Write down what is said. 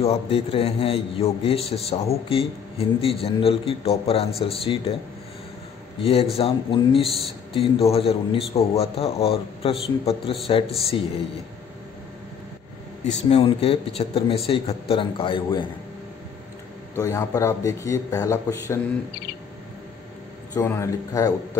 जो आप देख रहे हैं योगेश साहू की हिंदी जनरल की topper answer sheet है। ये एग्ज़ाम 19/3/2019 को हुआ था और प्रश्न पत्र सेट सी है ये। इसमें उनके 75 में से 71 अंक आए हुए हैं। तो यहाँ पर आप देखिए पहला क्वेश्चन जो उन्होंने लिखा है, उत्तर।